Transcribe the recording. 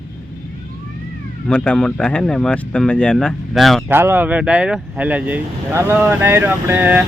મોટા મોટા હે ને, મસ્ત મજાના રાવણ. ચાલો હવે ડાયરો હેલા જેવી. ચાલો ડાયરો આપણે.